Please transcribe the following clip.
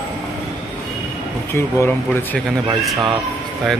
প্রচুর গরম পড়েছে এখানে ভাই সাহ, তাই।